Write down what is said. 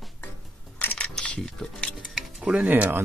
シート。これね、